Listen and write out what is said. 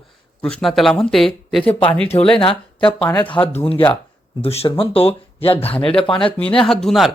कृष्णा त्याला म्हणते, तेथे पाणी ठेवलंय ना, त्या पाण्यात हात धुवून घ्या. दुष्यंत म्हणतो, या घाणेरड्या पाण्यात मी नाही हात धुणार.